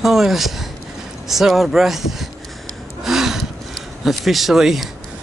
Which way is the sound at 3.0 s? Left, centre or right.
Centre.